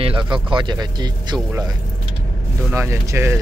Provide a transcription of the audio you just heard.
Là khó khó chỉ là chỉ chủ lại. Tôi nói nhận chơi.